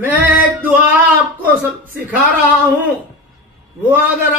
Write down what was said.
मैं एक दुआ आपको सिखा रहा हूँ, वो अगर।